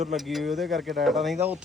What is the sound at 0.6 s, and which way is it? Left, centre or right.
Speech, right.